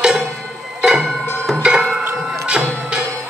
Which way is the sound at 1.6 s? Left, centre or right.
Centre.